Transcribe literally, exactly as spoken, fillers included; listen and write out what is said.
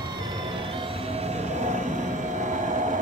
(no speech)